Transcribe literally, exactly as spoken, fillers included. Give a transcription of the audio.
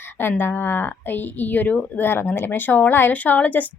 എന്താ ഈ ഒരു ഇത് ഇറങ്ങുന്നില്ല. പിന്നെ ഷോളായാലും ഷോൾ ജസ്റ്റ്.